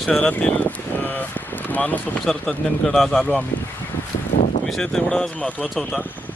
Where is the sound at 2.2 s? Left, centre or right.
Centre.